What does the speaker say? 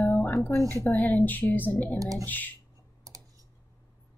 I'm going to go ahead and choose an image.